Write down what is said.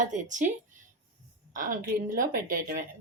తెచ్చి ఆ గిన్నెలో పెట్టేయటమే.